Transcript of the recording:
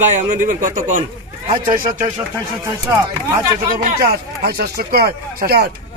ভাই, আপনি নেবেন কত কোন? হাই 600 600 600 600, হাই 650, হাই 700 কয় 7।